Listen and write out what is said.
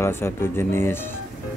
Salah satu jenis.